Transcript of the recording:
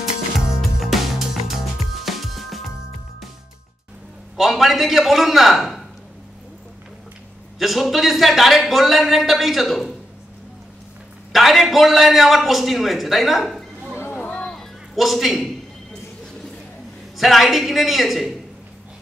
কোম্পানিতে গিয়ে বলুন না যে Satyajit sir direct gold line র্যাঙ্কটা পেয়েছে তো, ডাইরেক্ট গোল্ড লাইনে আমার পোস্টিং হয়েছে, তাই না? Posting sir ID কিনে নিয়েছে।